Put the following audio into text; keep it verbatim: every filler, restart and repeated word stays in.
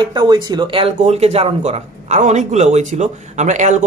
একটা ওয়ে ছিল অ্যালকোহলকে জারণ করা, আরো অনেকগুলো ওয়ে ছিল। আমরা অ্যালকোহল।